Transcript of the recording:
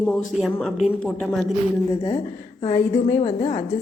Mouse M அப்படின்னு போட்ட மாதிரி இருந்தது. இதுவுமே வந்து அட்ஜஸ்ட்.